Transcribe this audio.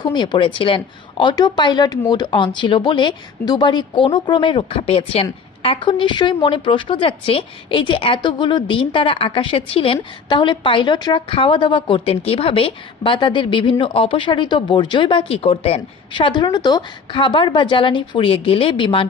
ঘুমিয়ে পড়েছিলেন। Auto pilot mode on ছিল বলে দুবারই কোনো ক্রমে রক্ষা পেয়েছেন। এখন নিশ্চয়ই মনে প্রশ্ন যাচ্ছে, এই যে এতগুলো দিন তারা আকাশে ছিলেন, তাহলে পাইলটরা খাওয়া দাওয়া করতেন কিভাবে বা তাদের বিভিন্ন অপসারিত বর্জ্যই বা কি করতেন? সাধারণত খাবার বা জ্বালানি ফুরিয়ে গেলে বিমান